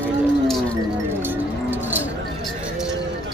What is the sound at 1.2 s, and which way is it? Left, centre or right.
Music, centre.